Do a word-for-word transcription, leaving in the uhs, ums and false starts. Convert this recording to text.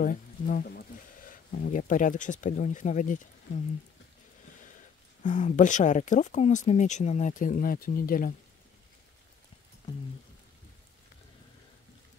Но я порядок сейчас пойду у них наводить. Большая рокировка у нас намечена на, этой, на эту неделю.